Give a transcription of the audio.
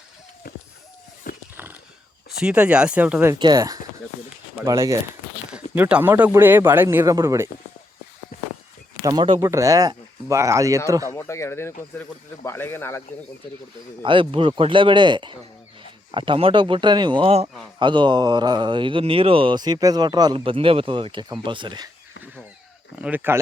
ಶೀತ ಜಾಸ್ತಿ ಆಗ್ಬಿಟ್ಟದೆ ಇದಕ್ಕೆ ಬಾಳೆಗೆ. ನೀವು ಟೊಮೊಟೊಗೆ ಬಿಡಿ, ಬಾಳೆಗೆ ನೀರನ್ನ ಬಿಡಬೇಡಿ. ಟೊಮೊಟೊಗೆ ಬಿಟ್ರೆ ಅದು ಎತ್ತರ. ಟೊಮೊಟೊಗೆ 2 ದಿನಕ್ಕೆ ಒಂದ್ಸರಿ ಕೊಡ್ತಿದ್ವಿ, ಬಾಳೆಗೆ 4 ದಿನಕ್ಕೆ ಒಂದ್ಸರಿ ಕೊಡ್ತಿದ್ವಿ. ಅದೇ ಕೊಡಲೇಬೇಡಿ. ಆ ಟೊಮೊಟೊಗೆ ಬಿಟ್ರೆ ನೀವು ಅದು ಇದು ನೀರು ಸೀಪೇಜ್ ವಾಟ್ರು ಅಲ್ಲಿ ಬಂದೇ ಬರ್ತದೆ ಅದಕ್ಕೆ ಕಂಪಲ್ಸರಿ. ನೋಡಿ ಕಳೆ.